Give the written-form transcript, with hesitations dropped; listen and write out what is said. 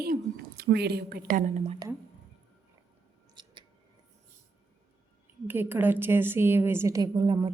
Video పెట్టానన్నమాట. ఇంక ఇక్కడ వచ్చేసి వెజిటేబుల్.